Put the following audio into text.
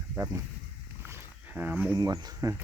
แป๊บนึง หามุมก่อน